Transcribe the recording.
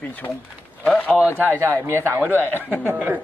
ปีชง เออใช่ใช่เมียสั่งไว้ด้วย